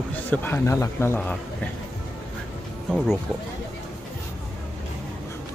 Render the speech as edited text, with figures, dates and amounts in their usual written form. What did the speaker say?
เสื้อผ้าน่ารักน่ารักเนี่ย โนโรโกะ。